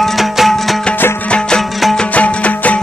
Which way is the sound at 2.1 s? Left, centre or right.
Left.